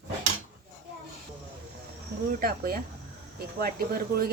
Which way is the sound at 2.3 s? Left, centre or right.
Right.